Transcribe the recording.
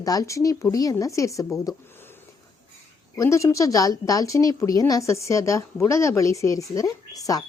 ದಾಲ್ಚಿನ್ನಿ ಪುಡಿಯನ್ನು ಸೇರಿಸಬಹುದು. 1 ಚಮಚ ದಾಲ್ಚಿನ್ನಿ ಪುಡಿಯನ್ನು ಸಸ್ಯದ ಬುಡದ ಬಳಿ ಸೇರಿಸಿದರೆ ಸಾಕು.